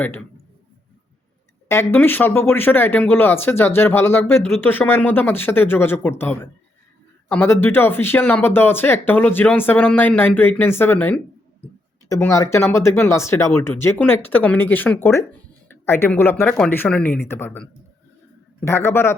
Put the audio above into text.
Item. একদমই স্বল্প পরিসরে আইটেমগুলো আছে। যার যার ভালো লাগবে দ্রুত সময়ের মধ্যে আমাদের সাথে যোগাযোগ করতে হবে। আমাদের দুইটা অফিসিয়াল নাম্বার দেওয়া আছে, একটা হলো 01719928979 এবং আরেকটা নাম্বার দেখবেন লাস্টে 22। যে কোনো একটাতে কমিউনিকেশন করে আইটেমগুলো আপনারা কন্ডিশনে নিয়ে নিতে পারবেন। ঢাকা বা।